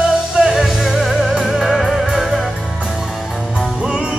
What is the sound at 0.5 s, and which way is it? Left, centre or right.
Music, centre.